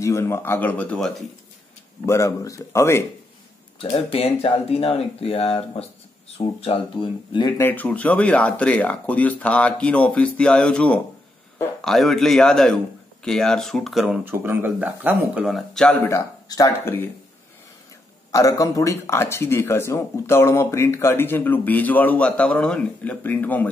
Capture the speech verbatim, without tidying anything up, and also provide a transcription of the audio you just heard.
જીવનમાં આગળ વધવાથી, બરાબર છે? હવે પેન ચાલતી ના હોય ને તો યાર મસ્ત શૂટ ચાલતું હોય. Late night shoot છે ભાઈ, રાત્રે આખો દિવસ થાકીને ઓફિસથી આવ્યો છું. આવ્યો એટલે યાદ આવ્યું કે યાર શૂટ કરવાનું, છોકરાને કાલ દાખલા મોકલવાના. ચાલ બેટા, સ્ટાર્ટ કરીએ. આ રકમ થોડીક આછી દેખાશે હો, ઉતાવળમાં પ્રિન્ટ કાઢી છે ને, પેલું ભેજવાળું વાતાવરણ હોય ને એટલે પ્રિન્ટમાં.